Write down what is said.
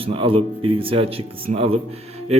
Alıp bilgisayar çıktısını alıp.